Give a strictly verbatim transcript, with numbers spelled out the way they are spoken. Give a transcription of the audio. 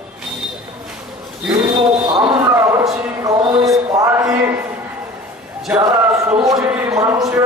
কিন্তু আমরা হচ্ছি কমিউনিস্ট পার্টি, যারা শ্রমজীবী মানুষের।